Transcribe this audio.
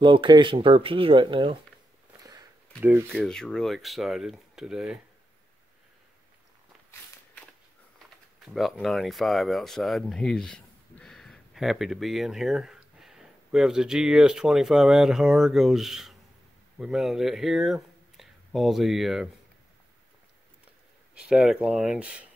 Location purposes right now. Duke is really excited today. About 95 outside, and he's happy to be in here. We have the GS25 Adahar goes, we mounted it here. All the static lines.